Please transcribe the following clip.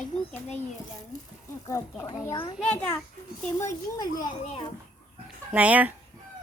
ยิ่งเก็บได้เยอะแล้วนี่ ก็เก็บได้เยอะ แม่จะฝีมือยิ่งมันเรียนแล้ว ไหนอะ?